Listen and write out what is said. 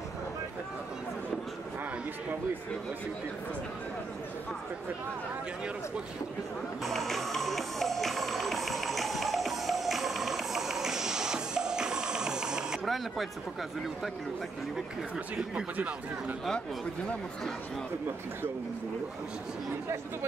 А, они ж повысили, 8500. Легионеров больше. Правильно пальцы показывали, вот так или вот так, или вот так? Спросили по динамовски. А? По динамовски?